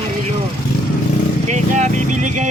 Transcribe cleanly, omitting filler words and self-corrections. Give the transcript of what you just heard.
Relo. Kaysa bibili kayo.